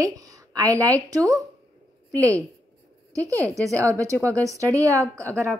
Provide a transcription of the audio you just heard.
I like to play, ठीक है। जैसे और बच्चे को अगर स्टडी अगर आप।